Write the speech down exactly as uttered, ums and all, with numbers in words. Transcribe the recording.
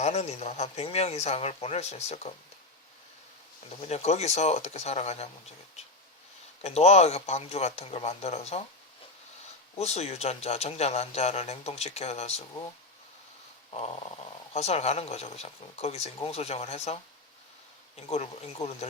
많은 인원, 한 백 명 이상을 보낼 수 있을 겁니다. 근데 문제는 거기서 어떻게 살아가냐 문제겠죠. 노아 방주 같은 걸 만들어서 우수 유전자, 정자 난자를 냉동시켜서 쓰고 어, 화성을 가는 거죠. 그죠? 거기서 인공수정을 해서 인구를 인구를.